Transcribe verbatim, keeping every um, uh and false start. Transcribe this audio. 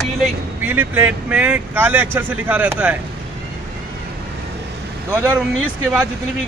पीली पीली प्लेट में काले अक्षर से लिखा रहता है। दो हज़ार उन्नीस के बाद जितनी भी।